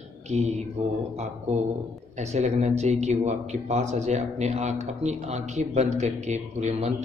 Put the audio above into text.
कि वो आपको ऐसे लगना चाहिए कि वो आपके पास आ जाए। अपनी आंखें बंद करके पूरे मंत्र।